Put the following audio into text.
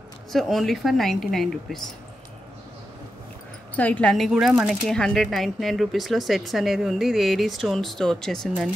So only for 99 rupees. So ఇట్లా అన్నీ కూడా మనకి 199 రూపీస్లో సెట్స్ అనేది ఉంది. ఇది ఏడీ స్టోన్స్తో వచ్చేసిందండి.